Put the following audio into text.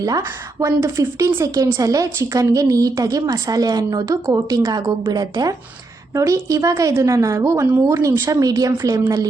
ಒಂದು 15 ಸೆಕೆಂಡ್ಸಲ್ಲೇ ಚಿಕನ್ಗೆ ನೀಟಾಗಿ ಮಸಾಲೆ ಅನ್ನೋದು ಕೋಟಿಂಗ್ ಆಗೋಗ್ಬಿಡತ್ತೆ. ನೋಡಿ, ಇವಾಗ ಇದನ್ನು ನಾವು ಒಂದು 3 ನಿಮಿಷ ಮೀಡಿಯಮ್ ಫ್ಲೇಮ್ನಲ್ಲಿ.